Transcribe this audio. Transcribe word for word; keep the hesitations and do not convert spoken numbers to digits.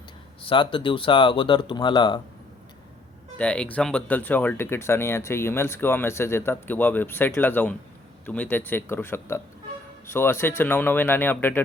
सात दिवसा अगोदर तुम्हाला त्या एक्झामबद्दलचे हॉल तिकीट्स आणि याचे ईमेल्स किंवा मेसेज येतात किंवा वेबसाईटला जाऊन तुम्ही ते चेक करू शकतात. सो असेच नवनवीन आणि अपडेटेड.